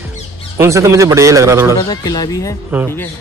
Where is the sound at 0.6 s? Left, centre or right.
Centre.